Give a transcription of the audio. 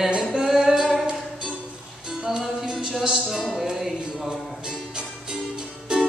Any better. I love you just the way you are.